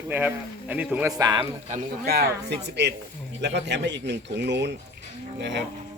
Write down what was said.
นะครับ อันนี้ถุงละ3 3ถุงก็9 10 11 แล้วก็แถมให้อีกหนึ่งถุงนู้น นะครับ